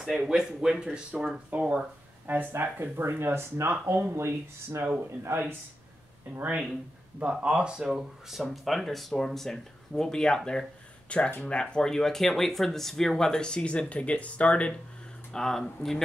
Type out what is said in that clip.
With Winter Storm Thor, as that could bring us not only snow and ice and rain, but also some thunderstorms, and we'll be out there tracking that for you. I can't wait for the severe weather season to get started. You